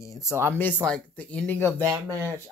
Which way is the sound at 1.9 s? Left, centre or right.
Right.